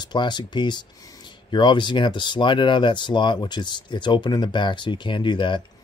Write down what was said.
Plastic piece. You're obviously going to have to slide it out of that slot, which it's open in the back, so you can do that.